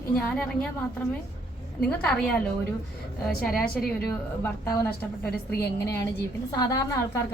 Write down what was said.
ഞാൻ ഇറങ്ങിയാൽ മാത്രമേ, നിങ്ങൾക്കറിയാലോ, ഒരു ശരാശരി ഒരു ഭർത്താവ് നഷ്ടപ്പെട്ട ഒരു സ്ത്രീ എങ്ങനെയാണ് ജീവിക്കുന്നത്, സാധാരണ ആൾക്കാർക്ക്.